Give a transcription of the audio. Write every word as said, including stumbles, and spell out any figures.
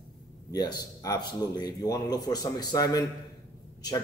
Yes, absolutely. If you want to look for some excitement, check.